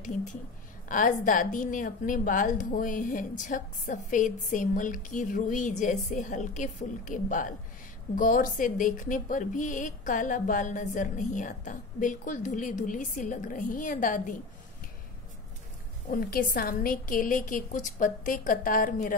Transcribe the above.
थी। आज दादी ने अपने बाल धोए हैं, झक सफेद सेमल की रुई जैसे हल्के फुल्के बाल। गौर से देखने पर भी एक काला बाल नजर नहीं आता। बिल्कुल धुली धुली सी लग रही हैं दादी। उनके सामने केले के कुछ पत्ते कतार में।